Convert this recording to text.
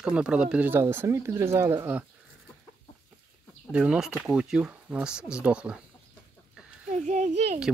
Ми, правда, підрізали, самі підрізали, а 90 когутів у нас здохли.